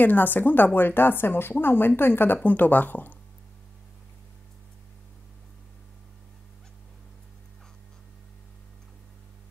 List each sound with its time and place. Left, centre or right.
0.0 s speech: left